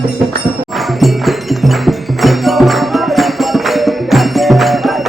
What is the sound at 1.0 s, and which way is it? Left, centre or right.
Music, centre.